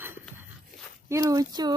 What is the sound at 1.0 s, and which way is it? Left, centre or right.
Speech, centre.